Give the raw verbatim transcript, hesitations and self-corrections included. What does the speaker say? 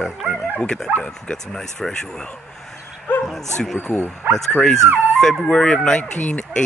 Anyway, we'll get that done. We've got some nice fresh oil. That's super cool. That's crazy. February of nineteen eighty.